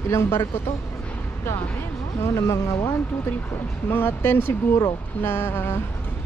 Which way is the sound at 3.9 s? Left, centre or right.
Left.